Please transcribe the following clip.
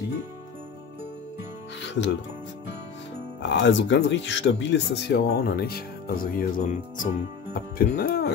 Die Schüssel drauf. Also ganz richtig stabil ist das hier aber auch noch nicht. Also hier so ein zum Abpinnen. Na,